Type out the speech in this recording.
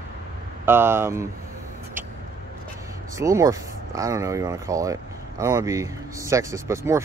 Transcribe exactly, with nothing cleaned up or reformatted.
Um, it's a little more, I don't know what you wanna call it. I don't wanna be sexist, but it's more